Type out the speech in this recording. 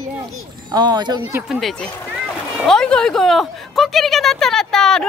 저기 깊은 데지. 어이구, 어이구, 코끼리가 나타났다.